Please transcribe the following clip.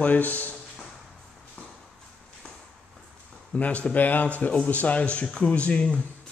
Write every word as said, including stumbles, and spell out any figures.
Place. The master bath, the oversized jacuzzi.